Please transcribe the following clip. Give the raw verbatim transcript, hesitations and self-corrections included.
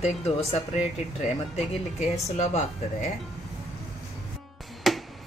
ತೆಗೆದು ಸಪ್ರೇಟ್ ಇಟ್ಟರೆ ಮತ್ತೆ ತೆಗಿಲಿಕ್ಕೆ ಸುಲಭ ಆಗ್ತದೆ.